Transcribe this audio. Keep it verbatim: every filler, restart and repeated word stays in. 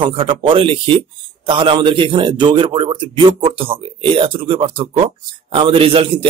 সংখ্যাটা পরে লিখি, তাহলে আমাদেরকে এখানে যোগের পরিবর্তে বিয়োগ করতে হবে। এই এতটুকুই পার্থক্য। আমাদের রেজাল্ট কিন্তু।